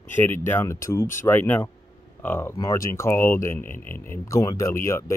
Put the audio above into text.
headed down the tubes right now. Margin called and going belly up.